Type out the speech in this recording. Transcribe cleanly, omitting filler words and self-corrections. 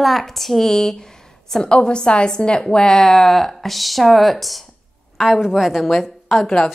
Black tee, some oversized knitwear, a shirt. I would wear them with a glove.